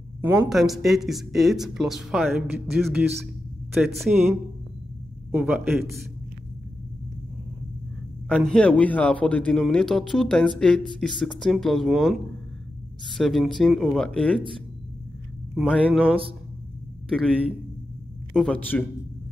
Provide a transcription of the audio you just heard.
1 times 8 is 8 plus 5, this gives 13 over 8. And here we have for the denominator 2 times 8 is 16 plus 1, 17 over 8 minus 3 over 2.